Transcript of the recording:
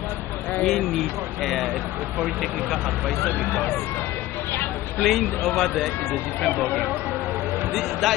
We need a foreign technical advisor because playing over there is a different ballgame. That